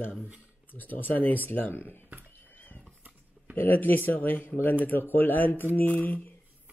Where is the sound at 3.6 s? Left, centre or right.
Left.